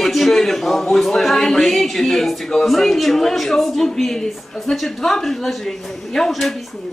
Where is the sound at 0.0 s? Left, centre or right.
Centre.